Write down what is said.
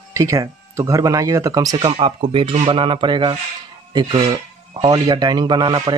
ठीक है। तो घर बनाइएगा तो कम से कम आपको बेडरूम बनाना पड़ेगा, एक हॉल या डाइनिंग बनाना पड़ेगा।